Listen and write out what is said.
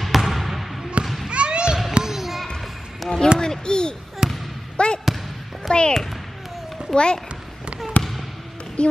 You want to eat? What? Claire? What? You